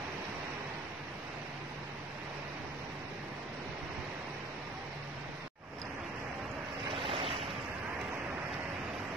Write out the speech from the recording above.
(no speech)